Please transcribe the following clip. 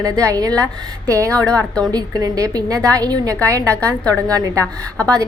അതിനുള്ള തേങ്ങ അവിടെ വറുത്തോണ്ടിരിക്കുന്നുണ്ട്. പിന്നെ ഇതാ ഇനി ഉന്നക്കായ ഉണ്ടാക്കാൻ തുടങ്ങുകയാണ് കേട്ടോ. അപ്പോൾ അതിന്.